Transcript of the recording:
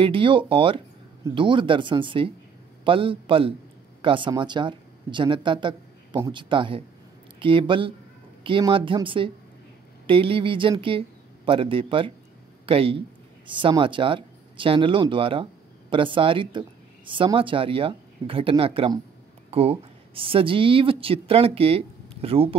Radio और दूरदर्शन से पल पल का समाचार जनता तक पहुंचता है। केबल के माध्यम से टेलीविज़न के पर्दे पर कई समाचार चैनलों द्वारा प्रसारित समाचार या घटनाक्रम को सजीव चित्रण के रूप।